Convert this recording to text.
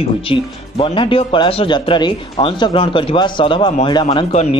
ହୋଇଛି। ବର୍ଣ୍ଣାଢ୍ୟ କୈଳାସ ଯାତ୍ରାରେ ଅଂଶଗ୍ରହଣ କରିଥିବା ସଧବା ମହିଳାମାନଙ୍କ।